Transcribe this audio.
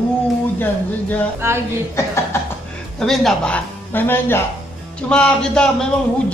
Hujan saja. Gitu. Tapi enggak apa, main-main aja. Cuma kita memang hujan.